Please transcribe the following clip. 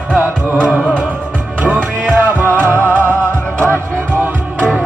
থাকো তুমি আমার পাশে বন্ধু।